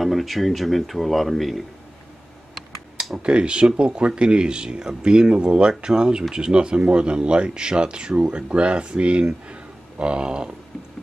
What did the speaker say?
I'm going to change them into a lot of meaning. Okay, simple, quick, and easy. A beam of electrons, which is nothing more than light shot through a graphene